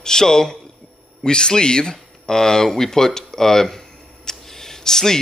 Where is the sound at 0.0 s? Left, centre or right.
Centre.